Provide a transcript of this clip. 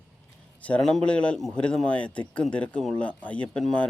ശരണം വിളികളാൽ മുഖരിതമായ തിക്കും തിരക്കുമുള്ള അയ്യപ്പന്മാർ.